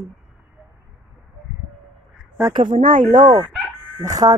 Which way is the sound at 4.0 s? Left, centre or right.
Right.